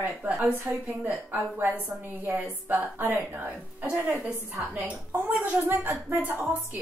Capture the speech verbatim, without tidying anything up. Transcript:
it, but I was hoping that I would wear this on New Year's, but I don't know. I don't know if this is happening. Oh my gosh, I was meant, I meant to ask you.